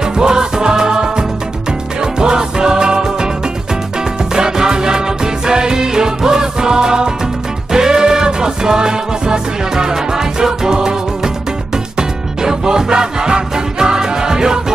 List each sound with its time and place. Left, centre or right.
0.2 s music: right
4.4 s music: right
12.0 s music: right